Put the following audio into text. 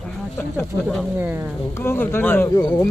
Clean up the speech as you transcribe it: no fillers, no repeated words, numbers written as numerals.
진짜 부드럽네. 그만큼 다녀.